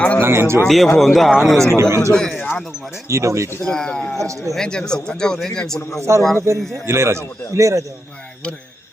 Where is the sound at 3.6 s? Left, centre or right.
Centre.